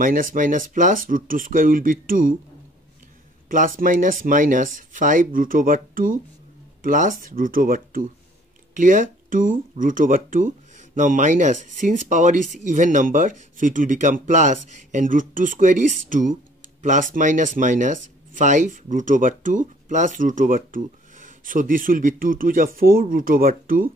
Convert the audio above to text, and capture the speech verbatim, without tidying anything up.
Minus minus plus, root two square will be two, plus minus minus five root over two plus root over two. Clear? two root over two. Now minus, since power is even number, so it will become plus, and root two square is two, plus minus minus five root over two plus root over two. So this will be two two is four root over two.